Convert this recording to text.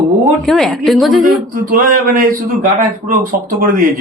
কেউ acting করছে? তোলা যাবে না, এই শুধু গাটা পুরো শক্ত করে দিয়েছে।